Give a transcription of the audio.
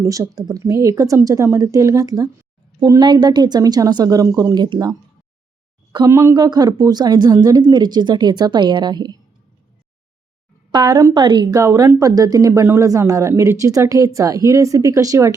शकता, पण मी एकच चमचा त्यामध्ये तेल घातला. पुन्हा एकदा ठेचा मी छान असा गरम करून घेतला. खमंग खरपूस आणि झणझणीत मिरचीचा ठेचा तयार आहे. पारंपरिक गावरान पद्धतीने बनवला जाणारा मिरचीचा ठेचा ही रेसिपी कशी वाटली?